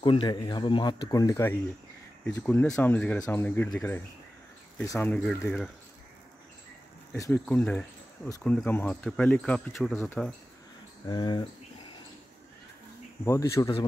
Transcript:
कुंड है यहाँ पर, महत्व कुंड का ही है। ये जो कुंड है सामने दिख रहा है, सामने गेट दिख रहा है, ये सामने गेट दिख रहा है, इसमें कुंड है, उस कुंड का महत्व पहले काफ़ी छोटा सा था, बहुत ही छोटा सा।